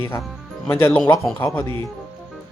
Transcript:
ครับ มันจะลงล็อกของเขาพอดี